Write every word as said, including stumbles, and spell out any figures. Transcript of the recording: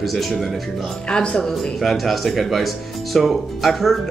Position than if you're not. Absolutely. Fantastic advice. So I've heard.